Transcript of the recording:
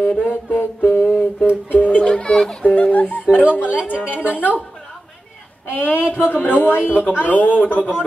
រួមម្លេះចកេះនឹងនោះ អេធ្វើគំរូឲ្យ ធ្វើគំរូធ្វើគំ